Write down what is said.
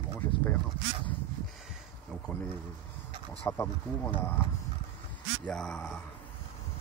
Bon, j'espère. Donc on sera pas beaucoup. Il y a.